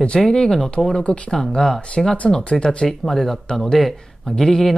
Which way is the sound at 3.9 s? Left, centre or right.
Centre.